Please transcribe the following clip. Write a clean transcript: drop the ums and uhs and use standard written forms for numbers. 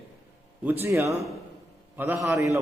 ఉజ్జియా 16 ఏళ్ళ.